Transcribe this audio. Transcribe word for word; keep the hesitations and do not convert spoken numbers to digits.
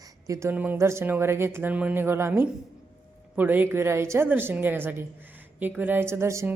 तिथून मग दर्शन वगैरे घेतलं आणि मग निघालो आम्ही पुढे एकविराईच्या दर्शन घेण्यासाठी. एकविराईचं दर्शन.